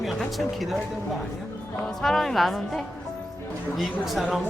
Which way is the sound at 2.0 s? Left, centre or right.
Centre.